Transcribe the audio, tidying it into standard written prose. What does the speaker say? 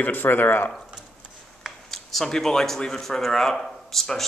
Leave it further out. Some people like to leave it further out, especially.